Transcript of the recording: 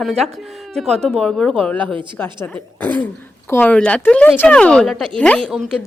যাক যে কত বড় বড় করলা হয়েছে গাছটাতে। করলা তুলেছো? করলাটা এনে ওমকে।